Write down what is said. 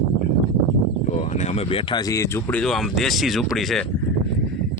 તો અને અમે બેઠા છીએ ઝૂંપડી, જો આમ દેશી ઝૂંપડી છે.